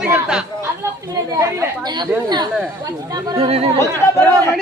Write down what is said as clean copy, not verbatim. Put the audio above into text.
அதெல்லாம் தெரியல. எங்க வச்சுட்டா பரவாயில்ல.